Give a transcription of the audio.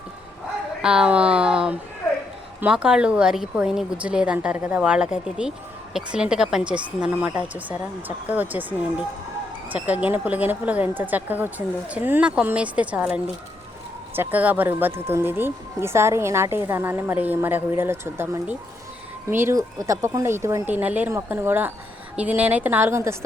మోకాళ్ళు అరిగిపోయినాయి, గుజ్జు లేదంటారు కదా, వాళ్ళకైతే ఇది ఎక్సలెంట్గా పనిచేస్తుంది అన్నమాట. చూసారా, చక్కగా వచ్చేసినాయండి. చక్కగా గెనుపులు గెనుపులుగా ఎంత చక్కగా వచ్చిందో. చిన్న కొమ్మేస్తే చాలండి, చక్కగా బతుకుతుంది ఇది. ఈసారి నాటే విధానాన్ని మరొక వీడియోలో చూద్దామండి. మీరు తప్పకుండా ఇటువంటి నల్లేరు మొక్కను కూడా, ఇది నేనైతే 4 అంతస్తు.